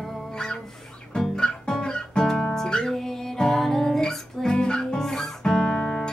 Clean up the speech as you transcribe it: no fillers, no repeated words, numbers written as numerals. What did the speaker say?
To get out of this place.